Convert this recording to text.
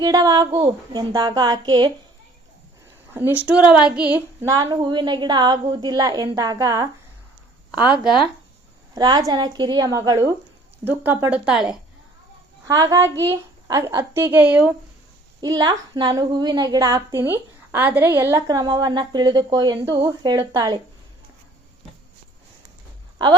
ಗಿಡವಾಗು ಎಂದಾಗ ಆಕೆ ನಿಷ್ಠುರವಾಗಿ ನಾನು ಹೂವಿನ ಗಿಡ ಆಗುವುದಿಲ್ಲ ಎಂದಾಗ ಆಗ ರಾಜನ ಕಿರಿಯ ಮಗಳು ದುಃಖ ಪಡುತ್ತಾಳೆ. ಹಾಗಾಗಿ ಅತ್ತಿಗೆಯು ಇಲ್ಲ, ನಾನು ಹೂವಿನ ಗಿಡ ಆಗ್ತೀನಿ, ಆದರೆ ಎಲ್ಲ ಕ್ರಮವನ್ನು ತಿಳಿದುಕೋ ಎಂದು ಹೇಳುತ್ತಾಳೆ.